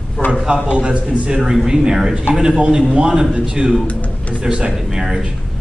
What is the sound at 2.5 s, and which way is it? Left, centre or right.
A man's voice, right.